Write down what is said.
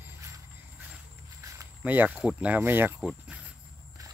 ไม่อยากขุดนะครับ ไม่อยากขุด